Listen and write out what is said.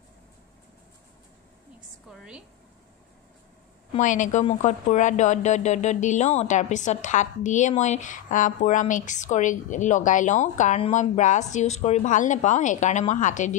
Mix কৰি মই এনেকৈ মুখত পূৰা dot dot dot dot দি লওঁ। তাৰপিছত হাত দিয়ে মই পূৰা মিক্স কৰি লগাই লওঁ, কাৰণ মই ব্ৰাছ ইউজ কৰি ভাল নাপাওঁ, সেইকাৰণে মই হাতেদি।